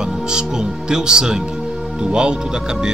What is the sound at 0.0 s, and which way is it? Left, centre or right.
A man's voice, centre.